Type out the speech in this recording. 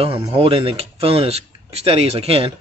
I'm holding the phone as steady as I can.